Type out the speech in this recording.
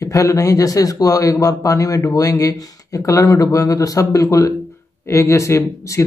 ये फैले नहीं। जैसे इसको एक बार पानी में डुबोएंगे या कलर में डुबोएंगे तो सब बिल्कुल एक जैसे सीधे।